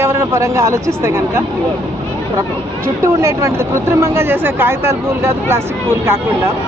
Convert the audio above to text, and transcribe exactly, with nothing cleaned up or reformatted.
పర్యావరణ పరంగా ఆలోచిస్తే కనుక చుట్టూ ఉండేటువంటిది కృత్రిమంగా చేసే కాగితాల పూలు కాదు, ప్లాస్టిక్ పూలు కాకుండా.